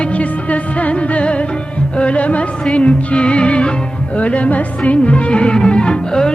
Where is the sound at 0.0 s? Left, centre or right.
Left.